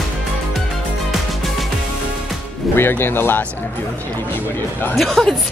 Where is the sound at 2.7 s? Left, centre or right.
Left.